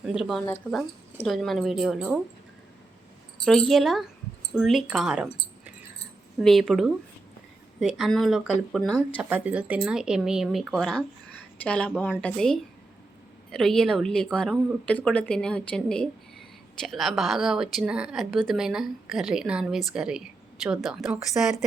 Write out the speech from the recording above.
అందరూ బాగున్నారు కదా? ఈరోజు మన వీడియోలో రొయ్యల ఉల్లి కారం వేపుడు. ఇది అన్నంలో కలుపుకున్న చపాతీతో తిన్న ఎమ్మి ఎమ్మి కూర చాలా బాగుంటుంది. రొయ్యల ఉల్లి కారం ఉట్టిది కూడా తినేవచ్చండి. చాలా బాగా వచ్చిన అద్భుతమైన curry, non veg curry. చూద్దాం ఒకసారి.